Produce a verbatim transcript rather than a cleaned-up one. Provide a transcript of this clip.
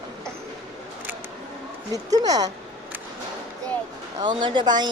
Bitti mi? Onları da ben.